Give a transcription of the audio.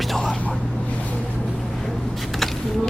1 dolar mı?